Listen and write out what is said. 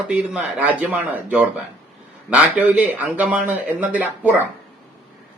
നടത്തിയിരുന്ന രാജ്യമാണ് ജോർദാൻ. നാറ്റോയിലെ അംഗമാണ് എന്നതിലപ്പുറം.